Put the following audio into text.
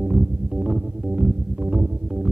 (no speech)